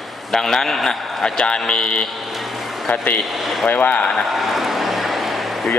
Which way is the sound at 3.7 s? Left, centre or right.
Left.